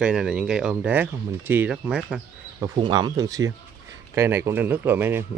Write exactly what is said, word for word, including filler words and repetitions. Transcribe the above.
Cây này là những cây ôm đá không, mình chi rất mát và phun ẩm thường xuyên. Cây này cũng đang nứt rồi mấy anh em.